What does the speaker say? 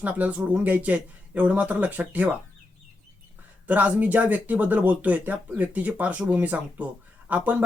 आपल्याला सोडवून घ्यायचे आहेत, एवढं मात्र लक्षात ठेवा. तर आज मी ज्या व्यक्तीबद्दल बोलतोय त्या व्यक्तीची पार्श्वभूमी सांगतो. आपण.